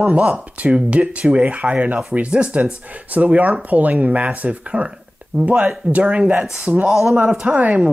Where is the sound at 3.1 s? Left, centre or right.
Right.